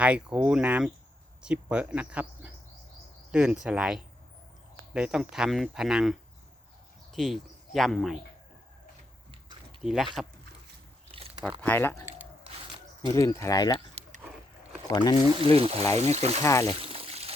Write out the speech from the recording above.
ไคูน้ำ ชิเปอะนะครับ ลื่นสไลด์ เลยต้องทำพนัง ที่ย่ำใหม่ ดีแล้วครับ ปลอดภัยละ ไม่ลื่นถลายละ ก่อนนั้นลื่นถลายไม่เป็นท่าเลย